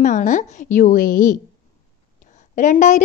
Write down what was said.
ആണ് UAE.